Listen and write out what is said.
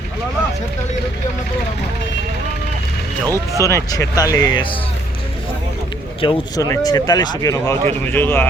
1446, 1446 રૂપિયાનો ભાવ થયો. તમે જોજો.